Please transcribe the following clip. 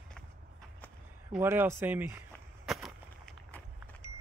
What else, Amy?